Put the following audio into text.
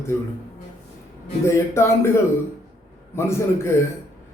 விடும். இந்த 8 ஆண்டுகள் மனுஷனுக்கு.